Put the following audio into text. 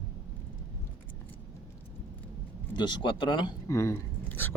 2-4, no?